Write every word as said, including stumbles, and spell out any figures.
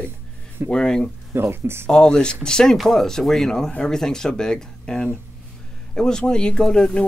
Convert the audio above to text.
Wearing all this same clothes, where, you know, everything's so big. And it was one, you go to New